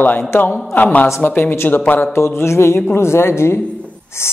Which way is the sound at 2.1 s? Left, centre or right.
Left.